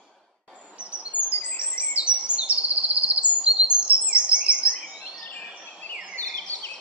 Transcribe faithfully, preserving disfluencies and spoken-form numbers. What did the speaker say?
(no speech)